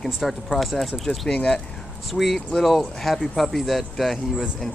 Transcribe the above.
Can start the process of just being that sweet little happy puppy that he was